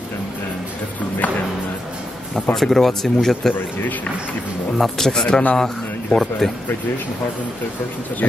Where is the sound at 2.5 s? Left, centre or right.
Centre.